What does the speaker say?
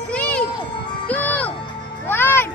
3, 2, 1.